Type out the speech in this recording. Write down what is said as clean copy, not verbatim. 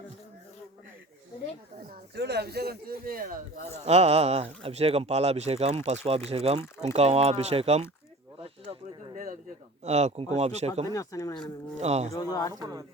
అభిషేకం, పాలాభిషేకం, పసుపాభిషేకం, కుంకుమాభిషేకం, కుంకుమాభిషేకం.